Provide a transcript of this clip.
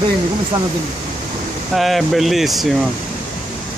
Bene, come stanno bene? È bellissimo.